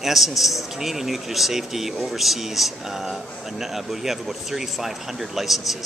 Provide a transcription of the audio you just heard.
In essence, Canadian Nuclear Safety oversees, we have about 3,500 licenses.